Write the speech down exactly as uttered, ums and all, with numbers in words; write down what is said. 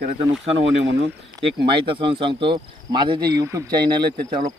शेतकऱ्याचं नुकसान होऊ नये म्हणून एक माहीत असं सांगतो. माझं जे यूट्यूब चॅनल आहे त्याच्यावर.